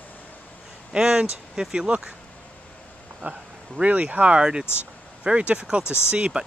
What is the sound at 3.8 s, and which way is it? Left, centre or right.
Speech, right.